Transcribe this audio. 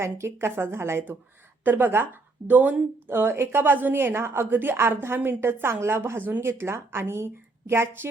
Pancake कसा झालाय तो. तर बघा, एका बाजूने आहे ना अगदी अर्धा मिनटं चांगला भाजून घेतला आणि गॅसची.